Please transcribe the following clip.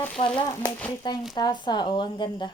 Pala, may free tayong tasa. Oh, ang ganda.